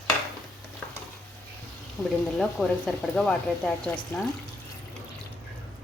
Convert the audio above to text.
ఇప్పుడు ఇందులో కూరకు సరిపడగా వాటర్ అయితే యాడ్ చేస్తున్నా.